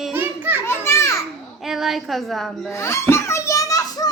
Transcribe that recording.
Elay kazandı. Ama yemek.